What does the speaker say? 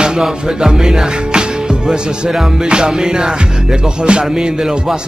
Anfetamina, tus besos eran vitaminas. Recojo el carmín de los vasos.